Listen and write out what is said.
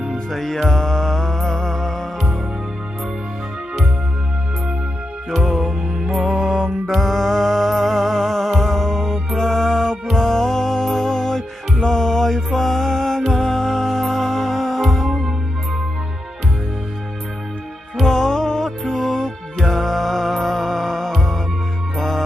สยาม จงมองดาวพราวพลอยลอยฟ้างาม เพราะทุกยาม